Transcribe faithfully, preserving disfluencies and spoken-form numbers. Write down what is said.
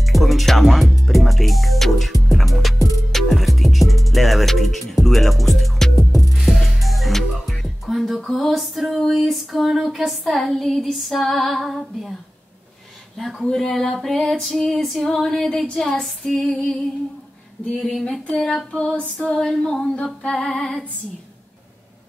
Cominciamo, eh? Prima take, voce, Ramona. La vertigine. Lei è la vertigine, lui è l'acustico. Mm. Quando costruiscono castelli di sabbia, la cura e la precisione dei gesti, di rimettere a posto il mondo a pezzi.